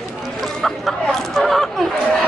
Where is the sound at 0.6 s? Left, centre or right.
Centre.